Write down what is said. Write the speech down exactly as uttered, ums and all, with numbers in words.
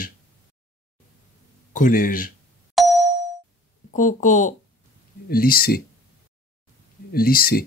Collège. 高校。 Lycée. Lycée.